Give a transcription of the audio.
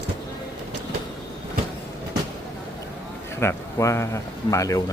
ขนาดว่ามาเร็วนะ